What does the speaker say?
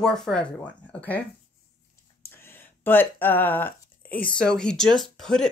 Work for everyone, okay? But so he just put it